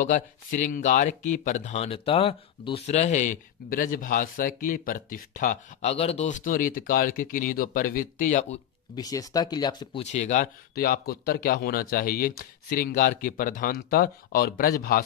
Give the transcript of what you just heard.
होगा श्रृंगार की प्रधानता, दूसरा है ब्रजभाषा की प्रतिष्ठा। अगर दोस्तों रीतिकाल के किन्हीं दो प्रवृत्ति या विशेषता के लिए आपसे पूछेगा तो ये आपको उत्तर क्या होना चाहिए? श्रृंगार की प्रधानता और ब्रजभाषा।